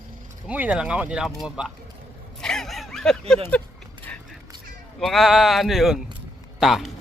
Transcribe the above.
Umuwi na lang ako, hindi na ako bumaba. Mga ano yun? Ta.